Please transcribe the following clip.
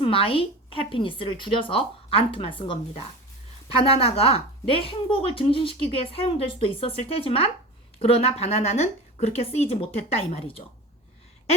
My happiness를 줄여서 aren't만 쓴 겁니다. 바나나가 내 행복을 증진시키기 위해 사용될 수도 있었을 테지만 그러나 바나나는 그렇게 쓰이지 못했다 이 말이죠.